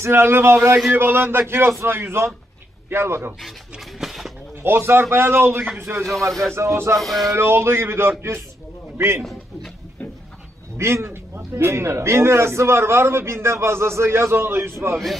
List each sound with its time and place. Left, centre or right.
0.0 s a man's voice: right
3.8 s a sound: centre
4.6 s a man's voice: right
6.0 s speech: centre
6.5 s a man's voice: right
7.0 s speech: centre
7.3 s a man's voice: right
10.8 s a man's voice: right